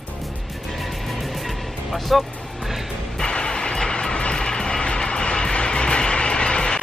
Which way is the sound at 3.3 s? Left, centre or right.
Left.